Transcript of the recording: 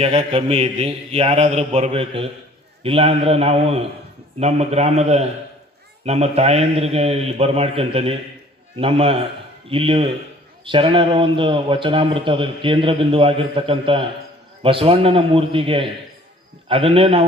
ಜಾಗ ಕಮ್ಮಿ ಐತಿ, ಯಾರಾದರೂ ಬರಬೇಕು. ಇಲ್ಲ ಅಂದ್ರೆ ನಾವು ನಮ್ಮ ಗ್ರಾಮದ ನಮ್ಮ ತಾಯಂದ್ರಿಗೆ ಇಲ್ಲಿ ಬರ್ಮಾಡ್ಕೊಂತಾನೆ. ನಮ್ಮ ಇಲ್ಲಿ ಶರಣರ ಒಂದು ವಚನಾಮೃತದ ಕೇಂದ್ರ ಬಿಂದುವಾಗಿರ್ತಕ್ಕಂಥ ಬಸವಣ್ಣನ ಮೂರ್ತಿಗೆ ಅದನ್ನೇ ನಾವು.